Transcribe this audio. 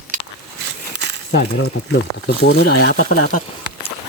Isa, dalawa, tatlo. Tatlong puno na. Ay, apat pala, apat.